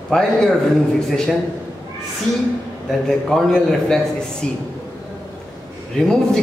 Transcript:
While you are doing fixation, see that the corneal reflex is seen. Remove the